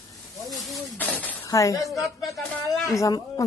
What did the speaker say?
Hi. Unser